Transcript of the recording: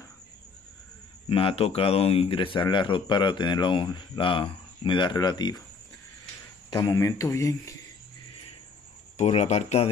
Me ha tocado ingresarle arroz para obtener la humedad relativa. Hasta el momento bien. Por la parte